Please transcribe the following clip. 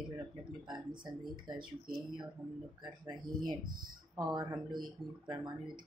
अपने अपने पास में संग्रहित कर चुके हैं और हम लोग कर रहे हैं। और हम लोग एक परमाणु।